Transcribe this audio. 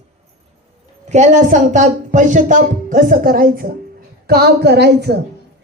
त्याला सांगतात पश्चाताप कसं करायचं, का करायचं.